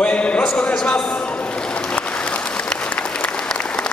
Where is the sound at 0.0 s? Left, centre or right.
Left.